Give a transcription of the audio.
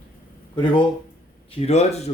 그리고 기르가지족.